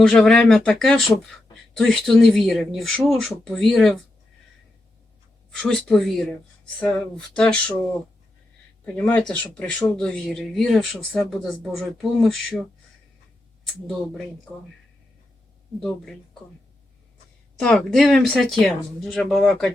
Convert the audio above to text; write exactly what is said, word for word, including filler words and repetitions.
Може, время таке, щоб той, хто не вірив ні в що, щоб повірив, в щось повірив. Все, в те, що, понімаєте, що прийшов до віри. Вірив, що все буде з Божою помощью. Добренько. Добренько. Так, дивимося тему. Дуже балакать.